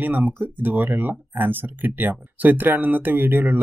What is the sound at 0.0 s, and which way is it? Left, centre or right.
Speech, right.